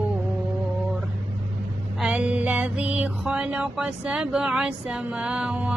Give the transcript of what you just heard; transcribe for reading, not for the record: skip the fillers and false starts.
الذي خلق 7 سماوات.